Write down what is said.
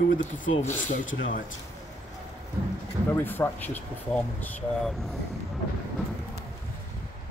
With the performance though tonight? Very fractious performance.